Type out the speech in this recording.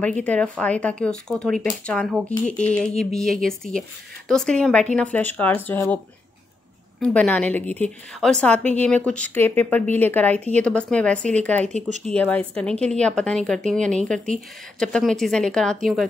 की तरफ आए ताकि उसको थोड़ी पहचान होगी, ये ए है, ये बी है, ये सी है। तो उसके लिए मैं बैठी ना फ्लैश कार्ड्स जो है वो बनाने लगी थी। और साथ में ये मैं कुछ क्रेप पेपर भी लेकर आई थी। ये तो बस मैं वैसे ही लेकर आई थी कुछ DIYs करने के लिए। आप पता नहीं करती हूँ या नहीं करती, जब तक मैं चीज़ें लेकर आती हूँ।